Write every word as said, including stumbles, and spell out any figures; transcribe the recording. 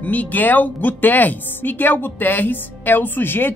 Miguel Guterres. Miguel Guterres é o sujeito